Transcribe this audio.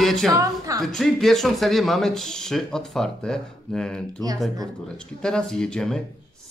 Wiecie, Są tam. Czyli pierwszą serię mamy trzy otwarte. Tutaj Jasne. powtóreczki. Teraz jedziemy.